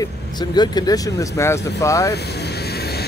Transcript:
It's in good condition, this Mazda 5.